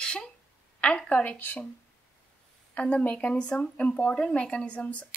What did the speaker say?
And correction. And the mechanism, important mechanisms.